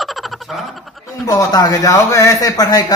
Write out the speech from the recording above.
अच्छा, तुम बहुत आगे जाओगे ऐसे पढ़ाई।